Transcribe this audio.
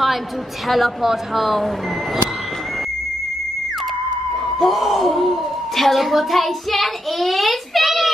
Time to teleport home. Teleportation is finished!